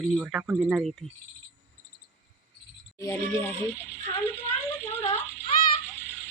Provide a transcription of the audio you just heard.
जमिनीवर टाकून देणार इथे. आलेली आहे.